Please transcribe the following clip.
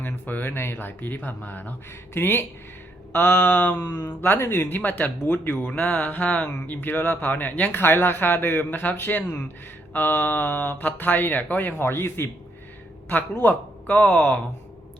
เงินเฟ้อในหลายปีที่ผ่านมาเนาะทีนี้ ร้านอื่นๆที่มาจัดบูธอยู่หน้าห้างอิมพีเรียลลาดพร้าวเนี่ยยังขายราคาเดิมนะครับ เช่น ผัดไทยเนี่ยก็ยังห่อ20 ผักลวกก็